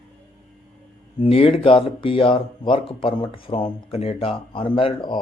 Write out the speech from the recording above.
Need girl PR work permit from Canada, unmarried.